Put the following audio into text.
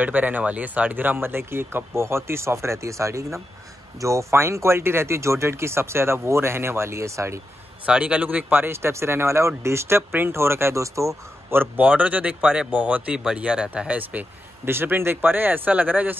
पे रहने वाली है। 60 ग्राम मतलब कि ये कप बहुत ही सॉफ्ट रहती है साड़ी, एकदम जो फाइन क्वालिटी रहती है जॉर्जेट की सबसे ज़्यादा वो रहने वाली है साड़ी। साड़ी का लुक देख पा रहे हैं इस टाइप से रहने वाला है और डिजिटल प्रिंट हो रखा है दोस्तों। और बॉर्डर जो देख पा रहे हैं बहुत ही बढ़िया रहता है। इस पर डिजिटल प्रिंट देख पा रहे हैं, ऐसा लग रहा है जैसे।